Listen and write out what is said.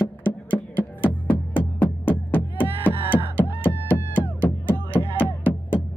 Every year. Yeah!